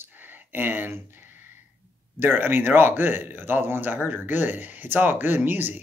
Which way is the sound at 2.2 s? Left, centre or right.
Right.